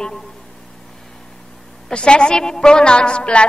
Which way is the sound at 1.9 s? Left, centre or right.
Left.